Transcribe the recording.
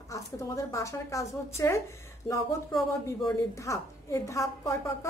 আজকে তোমাদের বাসার কাজ হচ্ছে নগদ প্রবাহ বিবরণীর ধাপ। এই ধাপ কয় প্রকার?